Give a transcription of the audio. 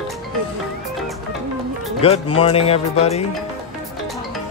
Good morning, everybody.